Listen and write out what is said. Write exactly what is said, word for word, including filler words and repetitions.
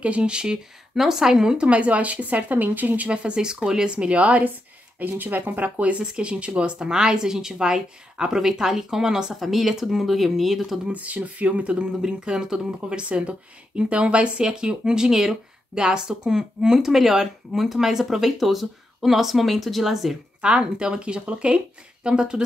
Que a gente não sai muito, mas eu acho que certamente a gente vai fazer escolhas melhores, a gente vai comprar coisas que a gente gosta mais, a gente vai aproveitar ali com a nossa família, todo mundo reunido, todo mundo assistindo filme, todo mundo brincando, todo mundo conversando. Então vai ser aqui um dinheiro gasto com muito melhor, muito mais aproveitoso o nosso momento de lazer, tá? Então aqui já coloquei, então tá tudo.